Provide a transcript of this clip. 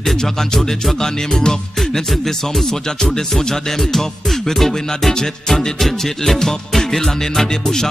The dragon, show the dragon him rough. Them send me some soldier, through the soldier them tough. We go in at the jet and the jet it lift up. The land in at the bush.